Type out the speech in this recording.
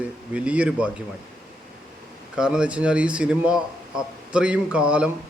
വലിയൊരു ഭാഗ്യമായി. കാരണം എന്ന് വെച്ച് കഴിഞ്ഞാൽ ഈ സിനിമ അത്രയും കാലം.